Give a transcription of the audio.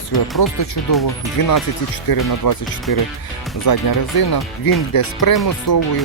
Працює просто чудово. 12,4 на 24 задня резина. Він йде з примусовою.